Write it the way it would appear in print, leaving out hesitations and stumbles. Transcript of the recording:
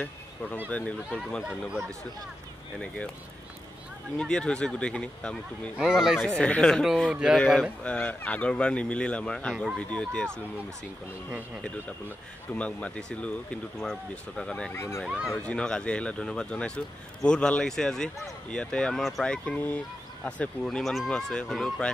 প্ৰথমতে নীলোৎপল, তোমাক ধন্যবাদ দিছোঁ। এনেকৈ ইমিডিয়েট হৈছে গোটেইখিনি কাম, তুমি মোৰ ভাল লাগিছে ইনভিটেশ্যনটো দিয়াৰ কাৰণে। আগৰবাৰ নিমিলিল আমাৰ, আগৰ ভিডিঅ' এতিয়া আছিল মোৰ মিচিং কনেং, সেইটোত তোমাক মাতিছিলোঁ, কিন্তু তোমাৰ ব্যস্ততাৰ কাৰণে আহিব নোৱাৰিলা। আৰু যি নহওক, আজি আহিলা, ধন্যবাদ জনাইছোঁ। বহুত ভাল লাগিছে আজি। ইয়াতে আমাৰ প্ৰায়খিনি আছে, পুৰণি মানুহো আছে, হ'লেও প্ৰায়।